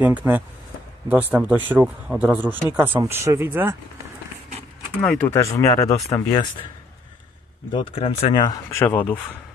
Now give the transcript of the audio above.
Piękny dostęp do śrub od rozrusznika, są trzy, widzę. No i tu też w miarę dostęp jest do odkręcenia przewodów.